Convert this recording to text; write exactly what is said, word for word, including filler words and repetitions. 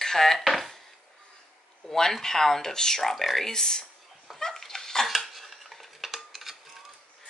Cut one pound of strawberries.